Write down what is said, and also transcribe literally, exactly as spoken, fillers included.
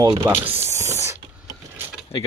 Small box. Hey.